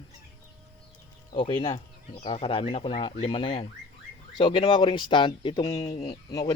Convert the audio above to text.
Okay na. Nakakarami na ako na lima na yan. So ginawa ko ring stand itong no.